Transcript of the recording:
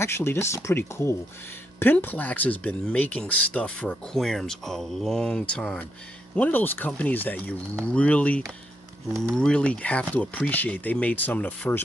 Actually, this is pretty cool. PennPlax has been making stuff for aquariums a long time. One of those companies that you really, really have to appreciate. They made some of the first